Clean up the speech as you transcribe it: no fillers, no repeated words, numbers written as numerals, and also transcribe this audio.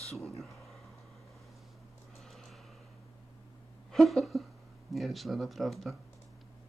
Suniu. Nieźle, naprawdę.